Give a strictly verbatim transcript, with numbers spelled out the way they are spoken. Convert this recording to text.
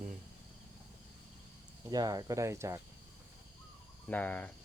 หญ้าก็ได้จาก นา